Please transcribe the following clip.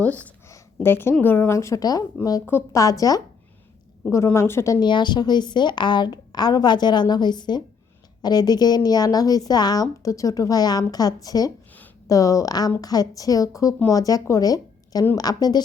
দেখেন গরুর মাংসটা খুব তাজা গরুর মাংসটা নিয়ে আসা হয়েছে, আর আরও বাজার আনা হয়েছে। আর এদিকে নিয়ে আনা হয়েছে আম। তো ছোট ভাই আম খাচ্ছে, তো আম খাচ্ছে খুব মজা করে, কারণ আপনাদের।